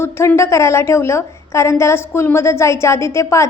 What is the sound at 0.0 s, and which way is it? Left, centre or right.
A woman's voice, left.